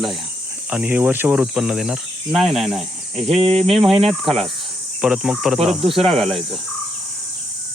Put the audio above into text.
आणि हे वर्षभर उत्पन्न देणार? नाही नाही नाही, हे मे महिन्यात खलास. परत मग परत परत दुसरा घालायचं.